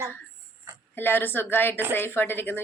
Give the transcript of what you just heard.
എല്ലാവരും സുഖമായിട്ട് സേഫായിട്ടിരിക്കുന്നു.